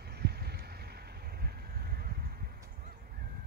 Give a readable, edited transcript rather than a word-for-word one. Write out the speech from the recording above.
(no speech)